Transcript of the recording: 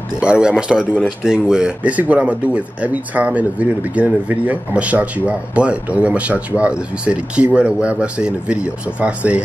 By the way, I'm gonna start doing this thing where basically what I'm gonna do is every time in the video, the beginning of the video, I'm gonna shout you out. But the only way I'm gonna shout you out is if you say the keyword or wherever I say in the video. So if I say